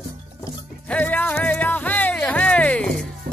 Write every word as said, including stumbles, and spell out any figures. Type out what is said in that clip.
嘿呀嘿呀嘿嘿。